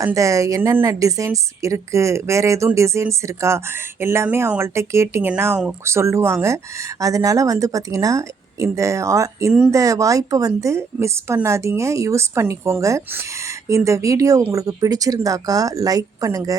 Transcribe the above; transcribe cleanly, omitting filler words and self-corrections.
அந்த என்னென்ன டிசைன்ஸ் இருக்குது, வேறு எதுவும் டிசைன்ஸ் இருக்கா, எல்லாமே அவங்கள்ட்ட கேட்டிங்கன்னா அவங்க சொல்லுவாங்க. அதனால் வந்து பார்த்திங்கன்னா இந்த வாய்ப்பை வந்து மிஸ் பண்ணாதீங்க, யூஸ் பண்ணிக்கோங்க. இந்த வீடியோ உங்களுக்கு பிடிச்சிருந்தாக்கா லைக் பண்ணுங்கள்.